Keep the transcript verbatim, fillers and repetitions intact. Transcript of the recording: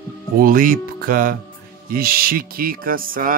Улыбка и щеки касается.